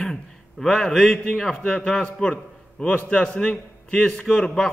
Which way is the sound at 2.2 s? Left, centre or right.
Centre.